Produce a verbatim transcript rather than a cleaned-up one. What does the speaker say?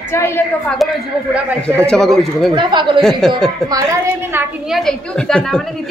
চাইলে তো পাগল হয়ে যাব পুরা। বাচ্চা পাগল হয়ে যাব না? পুরা পাগল হয়ে যাব। মারারে এমনি না কিনিয়া যাইতেও দিতা না, মানে।